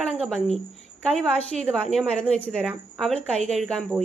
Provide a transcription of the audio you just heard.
ഭംഗി. കൈ വാഷ് ചെയ്ത് വാ, ഞാൻ മരുന്ന് വെച്ച് തരാം. അവൾ കൈ കഴുകാൻ പോയി.